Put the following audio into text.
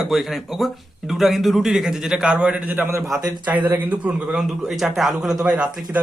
রাখবো এখানে। ওকে, দুটা কিন্তু রুটি রেখেছে, যেটা কার্বোহাইড্রেট, যেটা আমাদের ভাতের চাহিদাটা কিন্তু পূরণ করবে, কারণ দুটো এই চারটে আলু খেলে তো ভাই রাত্রে খিদা।